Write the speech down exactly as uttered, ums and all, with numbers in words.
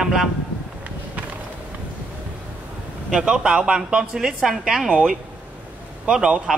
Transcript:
Lăm. Nhờ cấu tạo bằng tôn silic xanh cán nguội, có độ thẩm.